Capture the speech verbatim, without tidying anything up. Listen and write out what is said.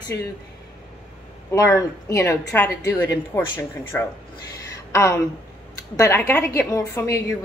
To learn, you know, try to do it in portion control. Um, but I gotta get more familiar